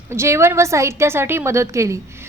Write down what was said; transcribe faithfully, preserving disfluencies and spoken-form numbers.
जेवण व साहित्यासाठी मदत केली.